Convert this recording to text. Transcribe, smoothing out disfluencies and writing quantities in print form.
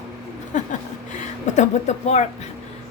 Buto-buto pork.